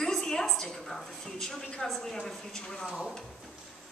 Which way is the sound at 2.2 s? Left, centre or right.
Centre.